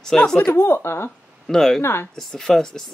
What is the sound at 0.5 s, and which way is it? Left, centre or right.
Speech, left.